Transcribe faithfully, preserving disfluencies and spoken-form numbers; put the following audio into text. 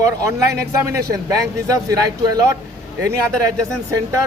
For online examination, bank reserves the right to allot any other adjacent center.